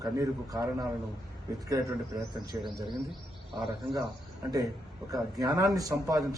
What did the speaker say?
కన్నీరుకు కారణాలను వెతికేటువంటి ప్రయత్నం చేయడం జరిగింది. ఆ రకంగా అంటే ఒక జ్ఞానాన్ని సంపాదించ.